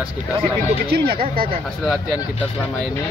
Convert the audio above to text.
Di pintu kecilnya kah, kakak? Hasil latihan kita selama ini.